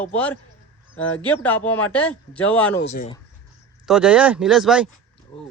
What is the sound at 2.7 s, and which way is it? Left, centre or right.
Speech, left.